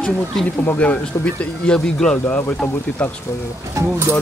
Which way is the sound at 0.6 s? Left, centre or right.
Left.